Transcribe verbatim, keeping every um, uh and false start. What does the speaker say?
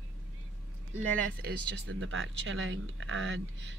Lilith is just in the back chilling, and